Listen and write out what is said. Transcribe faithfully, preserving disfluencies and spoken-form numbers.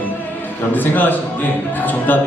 여러분들 생각하시는 게 다 정답.